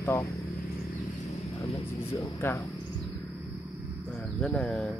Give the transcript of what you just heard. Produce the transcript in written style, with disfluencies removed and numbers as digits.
To, hàm lượng dinh dưỡng cao và rất là.